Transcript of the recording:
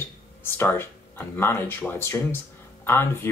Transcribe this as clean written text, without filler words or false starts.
start and manage live streams, and view